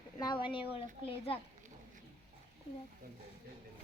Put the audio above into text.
नावाने ओळखले जात.